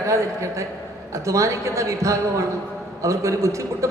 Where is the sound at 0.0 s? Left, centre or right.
Right.